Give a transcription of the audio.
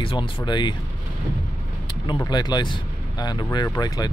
These ones for the number plate light and the rear brake light.